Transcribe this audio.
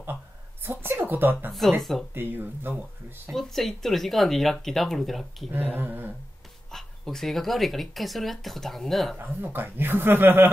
あ、そっちが断ったんだね。そうそう。っていうのもあるし。こっちは言っとるし、行かんでいいラッキー、ダブルでラッキーみたいな。あ、僕性格悪いから一回それやったことあんな。あんのかい。